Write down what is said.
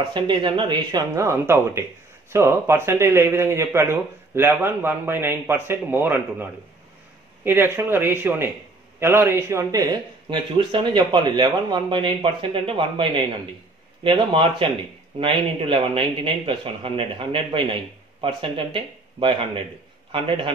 Percentage అన్న ratio అన్న అంతా ఒకటే. సో పర్సంటేజ్లో ఏ విధంగా చెప్పాడు? 11 1/9% మోర్ అంటున్నాడు. ఇది యాక్చువల్గా రేషియోనే. ఎలా రేషియో అంటే ఇంకా చూస్తేనే చెప్పాలి. 11 1/9% అంటే 1/9 అండి, లేదా మార్చండి. 9 into 11 99 plus 1 100, 100/9 percent అంటే బై 100, 100.